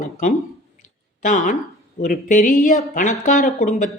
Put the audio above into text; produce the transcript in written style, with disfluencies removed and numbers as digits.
வணக்கம். தான் ஒரு பெரிய பணக்கார குடும்பத்தில்.